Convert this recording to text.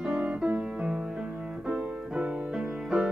(no speech)